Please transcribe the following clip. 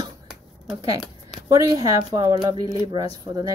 Okay, what do you have for our lovely Libras for the next?